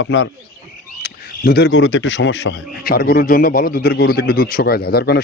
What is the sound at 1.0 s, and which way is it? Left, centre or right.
Speech, left.